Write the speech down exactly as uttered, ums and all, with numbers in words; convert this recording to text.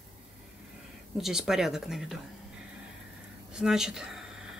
Здесь порядок наведу. Значит,